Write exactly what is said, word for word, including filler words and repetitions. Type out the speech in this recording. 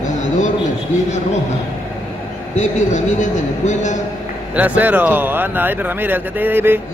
Ganador la esquina roja, Debbie Ramírez de la escuela. tres cero, anda David Ramírez, ¿qué te dice, David?